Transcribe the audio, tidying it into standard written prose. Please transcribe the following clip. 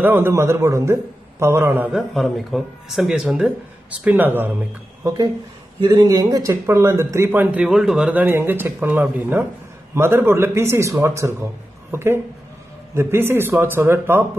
தான் வந்து mother board வந்து பவர் ஆன் ஆக ஆரம்பிக்கும், SMPS வந்து ஸ்பின் ஆக ஆரம்பிக்கும். ஓகே, இது நீங்கள் எங்கே செக் பண்ணலாம், இந்த 3.3 வோல்ட் வருதான்னு எங்கே செக் பண்ணலாம் அப்படின்னா மதர் போர்டில் பிசிஐ ஸ்லாட்ஸ் இருக்கும். ஓகே, இந்த பிசிஐ ஸ்லாட்ஸோட டாப்